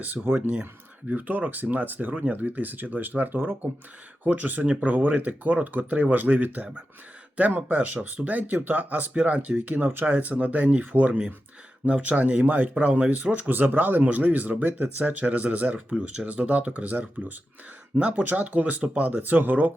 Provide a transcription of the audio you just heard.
Сьогодні вівторок, 17 грудня 2024 року. Хочу сьогодні проговорити коротко три важливі теми. Тема перша: студентів та аспірантів, які навчаються на денній формі навчання і мають право на відсрочку, забрали можливість зробити це через Резерв Плюс, через додаток Резерв Плюс. На початку листопада цього року.